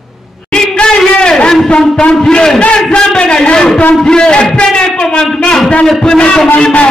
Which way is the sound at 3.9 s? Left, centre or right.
Centre.